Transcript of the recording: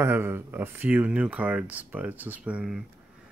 I have a few new cards, but it's just been